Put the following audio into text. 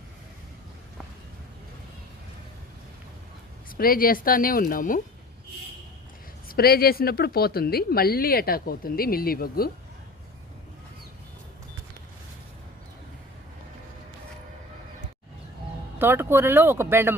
Spray చేస్తానే ఉన్నాము. Spray చేసినప్పుడు పోతుంది, మళ్ళీ అటాక్ అవుతుంది మిల్లీబగ్గు. తోటకూరలో ఒక బెండ.